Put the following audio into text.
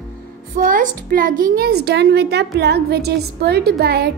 First, plugging is done with a plug which is pulled by a